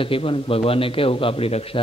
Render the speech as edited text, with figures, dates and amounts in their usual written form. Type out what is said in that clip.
પણ ભગવાનને કહેવું કે આપણી રક્ષા.